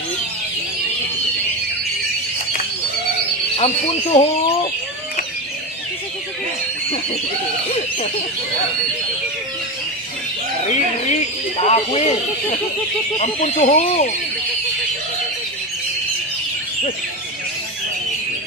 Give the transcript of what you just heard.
Ampun suhu. Ngeri, ngeri. Akui. Ampun suhu.